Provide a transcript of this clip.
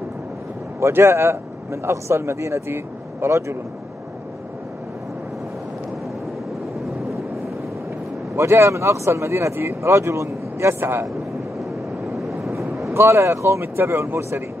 وجاء من أقصى المدينة رجل يسعى قال يا قوم اتبعوا المرسلين.